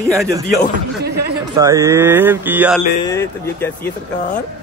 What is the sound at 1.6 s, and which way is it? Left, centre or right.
Speech, centre.